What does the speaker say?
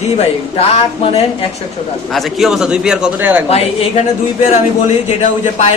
জি ভাই, ডাক মানে 100 100 ডাক। আচ্ছা, কি অবস্থা, দুই পেয়ার কত টাকা রাখবেন? ভাই, এখানে দুই পেয়ার আমি বলি, যেটা ওই যে পায়ের।